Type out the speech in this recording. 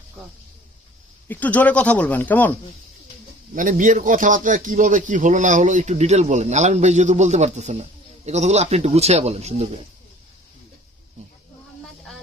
একটু জোরে কথা বলবেন, কেমন? মানে বিয়ের কথাবার্তা কিভাবে কি হলো না হলো একটু ডিটেল বলেন। আলামিন ভাই যেহেতু বলতে পারতেছেন না, এই কথাগুলো আপনি একটু গুছিয়ে বলেন সুন্দর করে। মোহাম্মদ।